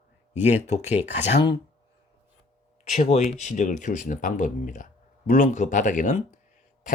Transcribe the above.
이게 독해의 가장 최고의 실력을 키울 수 있는 방법입니다. 물론 그 바닥에는.